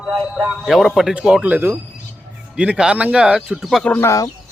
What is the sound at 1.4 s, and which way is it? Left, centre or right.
A man's voice, right.